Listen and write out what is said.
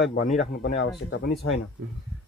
भनिराख्नुपर्ने आवश्यकता पनि छैन।